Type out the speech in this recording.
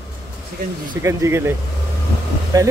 शिकंजी के लिए। पहले।